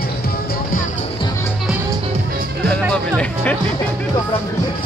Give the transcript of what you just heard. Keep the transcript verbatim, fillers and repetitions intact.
Ano mabili? Sobrang bilis.